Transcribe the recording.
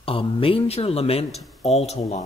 A Manger Lament Alto.